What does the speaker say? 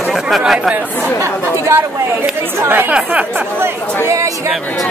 Richard Dreyfuss. He got away 3 times. Yeah, you got.